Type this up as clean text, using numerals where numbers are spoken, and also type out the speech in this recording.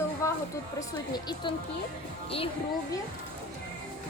Увагу, тут присутні і тонкі, і грубі.